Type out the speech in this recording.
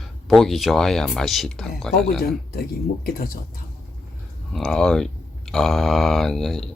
보기 좋아야 맛이 있다고 네, 보기 좋은 떡이 먹기 더 좋다고. 아,